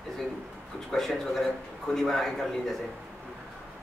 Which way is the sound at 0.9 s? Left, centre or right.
Centre.